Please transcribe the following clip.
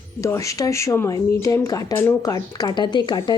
10টার সময় me time কাটাতে কাটাতে।